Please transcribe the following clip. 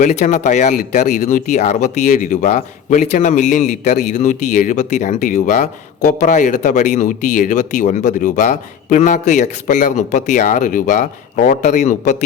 വെളിച്ചെണ്ണ തയ്യാർ ലിറ്റർ 267 രൂപ. വെളിച്ചെണ്ണ മില്ലിൻ ലിറ്റർ 272 രൂപ. കൊപ്ര എടുത്തപടി 179 രൂപ. പിണ്ണാക്ക് എക്സ്പെല്ലർ 36 രൂപ. റോട്ടറി.